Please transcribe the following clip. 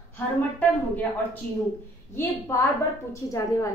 Harmattan हो गया और चीनूक, ये बार बार पूछे जाने वाले।